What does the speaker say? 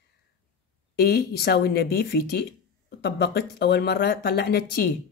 E يساوي لنا B في T. طبقت أول مرة طلعنا T.